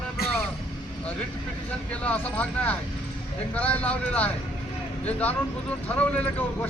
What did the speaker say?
Writ petition केलं असा भाग नाही आहे. हे करायला लावलेलं आहे. हे जाणून बुजून ठरवलेले गोष्ट.